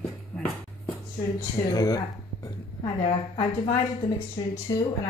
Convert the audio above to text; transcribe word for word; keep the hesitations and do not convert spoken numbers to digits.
Right. Mixture in two. Uh, hi there. I've, I've divided the mixture in two and.